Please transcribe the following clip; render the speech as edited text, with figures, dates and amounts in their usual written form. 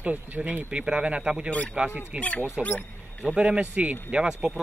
To, čo není pripravená, tam budem robiť klasickým spôsobom. Zoberieme si, ja vás poprosím,